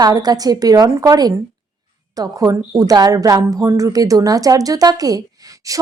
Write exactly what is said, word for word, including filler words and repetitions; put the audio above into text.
তার কাছে প্রেরণ করেন, তখন উদার ব্রাহ্মণ রূপে দ্রোণাচার্য তাকে।